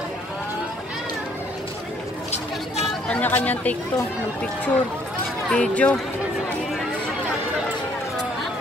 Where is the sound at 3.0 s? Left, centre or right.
Centre.